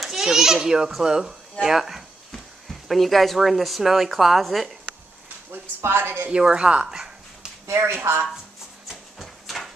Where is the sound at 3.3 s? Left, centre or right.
Centre.